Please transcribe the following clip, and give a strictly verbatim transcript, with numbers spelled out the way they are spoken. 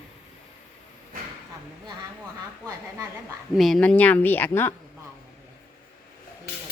ทำเมื่อหางัวหากล้วยไผมันและบาท แม่นมันยามเวียกเนาะ บ่ายแล้ว